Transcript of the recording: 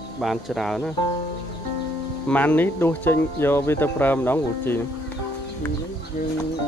បានច្រើនណាម៉ាន់នេះដួសចេញយកវាទៅប្រើម្ដងជី ជីនេះយើង។